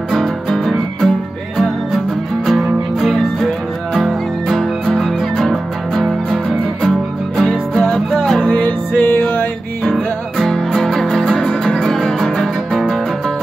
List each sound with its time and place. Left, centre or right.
0.5 s music: centre
3.0 s music: centre
8.5 s music: left
10.3 s music: centre